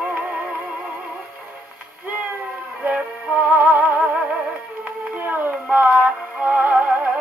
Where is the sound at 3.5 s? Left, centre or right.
Right.